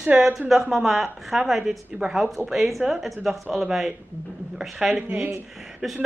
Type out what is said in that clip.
Dus toen dacht mama, gaan wij dit überhaupt opeten? En toen dachten we allebei, waarschijnlijk niet. Dus toen